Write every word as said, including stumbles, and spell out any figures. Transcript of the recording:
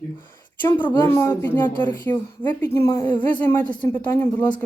В чому проблема Цим займаєтесь. підняти архів? Ви підніма... Ви займаєтесь цим питанням, будь ласка.